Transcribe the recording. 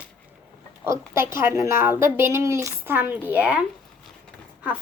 O da kendine aldı. Benim listem diye.